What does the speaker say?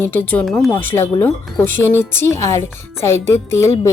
মিনিটের জন্য মশলাগুলো কষিয়ে নিচ্ছি। আর সাইড দিয়ে তেল।